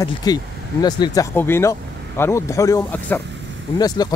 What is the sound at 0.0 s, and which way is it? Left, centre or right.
Speech, centre.